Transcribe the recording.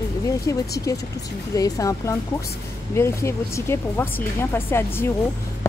Vérifiez votre ticket, surtout si vous avez fait un plein de courses. Vérifiez votre ticket pour voir s'il est bien passé à 10 euros.